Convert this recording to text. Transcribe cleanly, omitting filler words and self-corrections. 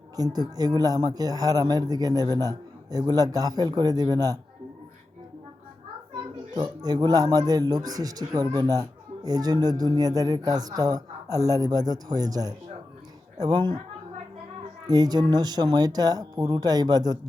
কিন্তু এগুলা আমাকে হারামের দিকে নেবে না, এগুলা গাফেল করে দিবে না, তো এগুলা আমাদের লোভ সৃষ্টি করবে না। এই জন্য দুনিয়াদারির কাজটাও আল্লাহর ইবাদত হয়ে যায় এবং এই জন্য সময়টা পুরোটা ইবাদত।